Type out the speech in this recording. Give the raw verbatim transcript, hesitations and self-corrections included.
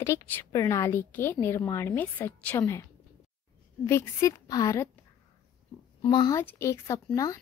अंतरिक्ष प्रणाली के निर्माण में सक्षम है। विकसित भारत महज एक सपना।